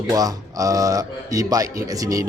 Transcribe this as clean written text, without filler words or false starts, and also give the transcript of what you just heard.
Buah e-bike kat sini.